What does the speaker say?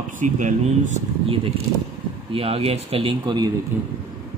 वापसी बैलून्स, ये देखें ये आ गया इसका लिंक और ये देखें।